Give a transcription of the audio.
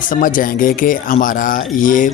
समझ जाएंगे कि हमारा ये।